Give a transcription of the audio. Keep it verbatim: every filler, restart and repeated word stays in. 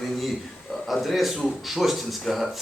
Мені адресу Шостінського.